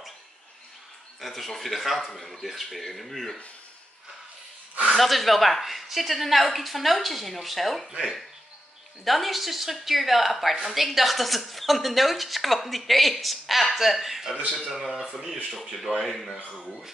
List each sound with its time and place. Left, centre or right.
1.2 s speech: centre
4.9 s speech: centre
14.3 s a man's voice: right
14.7 s speech: centre